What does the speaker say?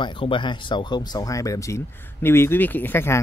032 60 62 759. Lưu ý quý vị khách hàng.